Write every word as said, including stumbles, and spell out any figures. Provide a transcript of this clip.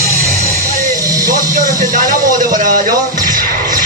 କଷ୍ଟର ସେ ଦାନବ ଦେବରାଜ।